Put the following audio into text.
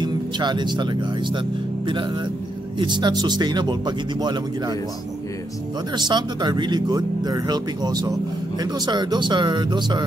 Challenge talaga is that it's not sustainable pag hindi mo alam ang ginagawa mo. No, there's some that are really good, they're helping also. And those are